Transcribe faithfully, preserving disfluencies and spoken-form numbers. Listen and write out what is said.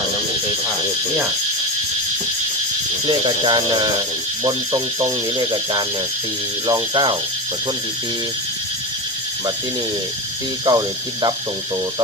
นะไม่เคยพลาดเนี่ย เลขอาจารย์นะบนตรงๆนี่เลขอาจารย์เนี่ยสี่รองเก้าก็ทวนที่สี่ บัดที่นี่สี่เก้านี่ติดดับตรงโต